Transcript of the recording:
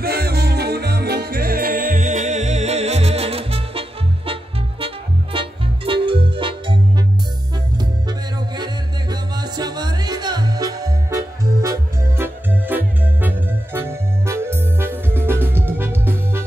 De una mujer. Pero quererte jamás, chamarrita.